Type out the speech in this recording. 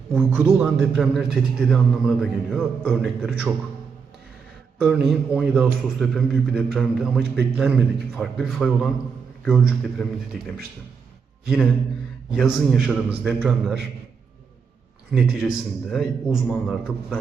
Uykuda olan depremleri tetiklediği anlamına da geliyor. Örnekleri çok. Örneğin 17 Ağustos depremi büyük bir depremdi ama hiç beklenmedik farklı bir fay olan Gölcük depremini tetiklemişti. Yine yazın yaşadığımız depremler neticesinde uzmanlar da ben